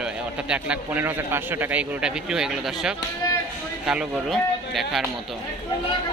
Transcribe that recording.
অর্থাৎ 1,15,500 টাকা এই গরুটা বিক্রি হয়ে গেল দর্শক। কালো গরু দেখার মতো।